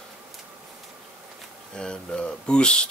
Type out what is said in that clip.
And boost.